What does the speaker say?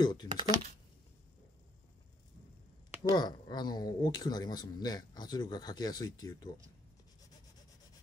量っていうんですかは、大きくなりますもんね。圧力がかけやすいっていうと。